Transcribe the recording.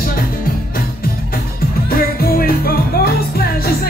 We're going for those pleasures.